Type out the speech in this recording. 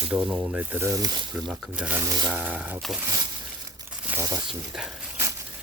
묻어놓은 애들은 얼마큼 자랐는가 하고 와봤습니다.